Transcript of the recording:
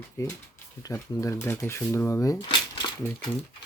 এটা আপনাদের দেখাই সুন্দরভাবে, দেখেন।